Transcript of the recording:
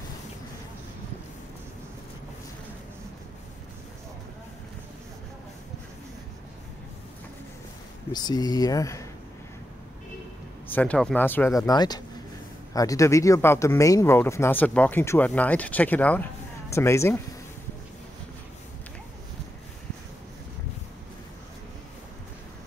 You see here, center of Nazareth at night. I did a video about the main road of Nazareth walking tour at night. Check it out. It's amazing.